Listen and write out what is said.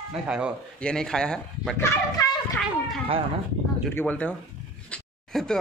नहीं खाए हो? ये नहीं खाया है, बट खाए हो ना? झूठ क्यों बोलते हो? तो।